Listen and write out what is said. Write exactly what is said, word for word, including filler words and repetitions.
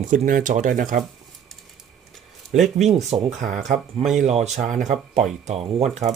ขึ้นหน้าจอได้นะครับ เลขวิ่งสงขลาครับ ไม่รอช้านะครับ ปล่อยต่องวดครับ